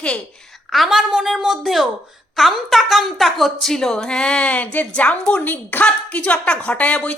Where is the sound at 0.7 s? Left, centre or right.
Centre.